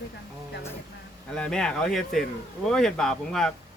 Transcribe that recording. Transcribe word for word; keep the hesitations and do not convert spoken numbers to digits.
ด้วยกันแต่ว่าเฮ็ดมา อะไรแม่เขาเฮ็ดเส้นโอ้ยเฮ็ดบาปผมครับ